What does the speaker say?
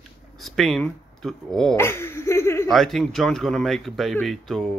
Spin to, oh, I think John's gonna make a baby to.